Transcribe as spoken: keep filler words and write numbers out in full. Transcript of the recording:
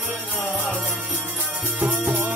(no speech)